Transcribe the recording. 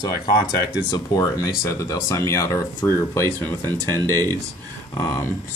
So I contacted support and they said that they'll send me out a free replacement within 10 days.